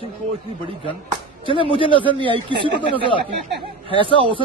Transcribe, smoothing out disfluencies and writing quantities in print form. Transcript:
को इतनी बड़ी गन, चले मुझे नजर नहीं आई, किसी को तो नजर आती। ऐसा हो।